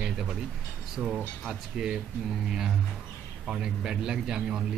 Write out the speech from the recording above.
নিতে পারি। সো আজকে অনেক ব্যাড লাক যে আমি অনলি